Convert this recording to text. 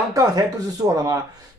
刚才不是说了吗？